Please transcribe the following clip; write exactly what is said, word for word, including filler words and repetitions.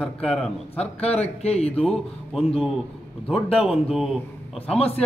ಸರ್ಕಾರ ಅನ್ನೋದು ಸರ್ಕಾರಕ್ಕೆ ಇದು ಒಂದು ದೊಡ್ಡ ಒಂದು ಸಮಸ್ಯೆ.